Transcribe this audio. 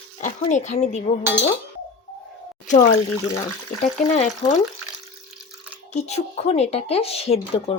এখন এখানে দিব হলো জল দিয়ে দিলাম। এটাকে না এখন কিছুক্ষণ এটাকে সেদ্ধ করব।